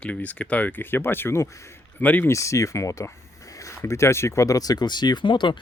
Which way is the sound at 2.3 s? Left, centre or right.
Left.